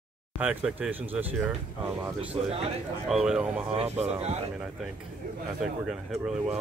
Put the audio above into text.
High expectations this year, obviously, all the way to Omaha. But I mean, I think we're going to hit really well.